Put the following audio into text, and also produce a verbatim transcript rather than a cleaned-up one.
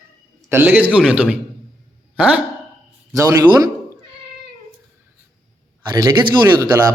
त्याला लगेच घेऊन येतो मी. हां, जाऊन घेऊन. अरे, लगेच घेऊन येतो त्याला.